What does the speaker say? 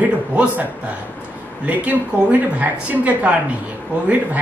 हो सकता है, लेकिन कोविड वैक्सीन के कारण नहीं है। कोविड।